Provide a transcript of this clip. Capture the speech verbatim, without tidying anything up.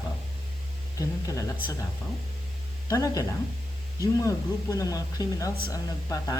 Ganun kalala sa Davao? Talaga lang? Yung mga grupo ng mga criminals ang nagpatay?